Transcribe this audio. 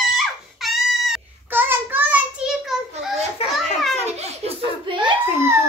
¡Corran, corran, chicos! ¡Corran! ¿Estos ves?